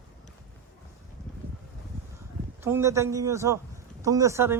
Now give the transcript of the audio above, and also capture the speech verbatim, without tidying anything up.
동네 다니면서 동네 사람.